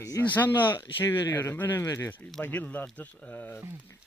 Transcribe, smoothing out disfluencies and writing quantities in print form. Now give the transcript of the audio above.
İnsanla şey veriyorum, önem veriyor. Ben yıllardır.